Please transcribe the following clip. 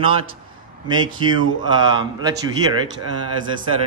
Not make you let you hear it. As I said, I